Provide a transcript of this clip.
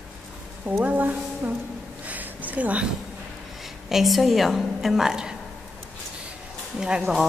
Ou é lá, não. Sei lá. É isso aí, ó. É mar. E agora?